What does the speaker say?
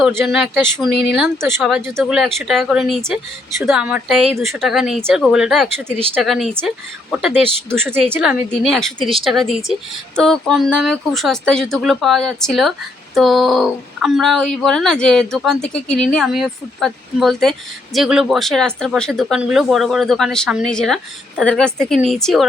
ওর জন্য একটা শু নিয়ে নিলাম। তো সবার জুতোগুলো 100 টাকা করে নিয়েছে, শুধু আমারটাই 200 টাকা নিয়েছে, আর গোগলেরটা 130 টাকা নিয়েছে। ওটা 150 200 চেয়েছিলো, আমি দিনে 130 টাকা দিয়েছি। তো কম দামে খুব সস্তায় জুতোগুলো পাওয়া যাচ্ছিলো। তো আমরা ওই বলে না যে দোকান থেকে কিনিনি, আমি ওই ফুটপাত বলতে যেগুলো বসে রাস্তার পাশে দোকানগুলো, বড় বড় দোকানের সামনেই যারা, তাদের কাছ থেকে নিয়েছি। ওরা।